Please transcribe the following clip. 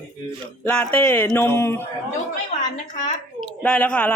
ลาเต้นม ยุกไม่หวานนะครับ ได้แล้วค่ะ.